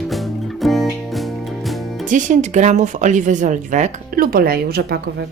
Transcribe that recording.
10 gramów oliwy z oliwek lub oleju rzepakowego.